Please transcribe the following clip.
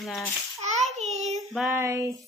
Bye.